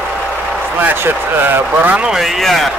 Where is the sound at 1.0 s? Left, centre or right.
Right.